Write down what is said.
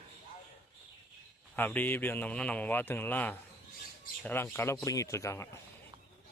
அப்படியே இப்படி வந்தோம்னா நம்ம வாத்துங்கள்லாம் எல்லாம் களை பிடுங்கிட்டு இருக்காங்க.